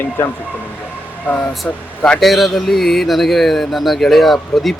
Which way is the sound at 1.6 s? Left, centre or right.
Left.